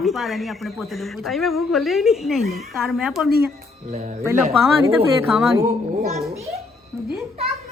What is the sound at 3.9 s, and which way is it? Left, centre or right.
Speech, right.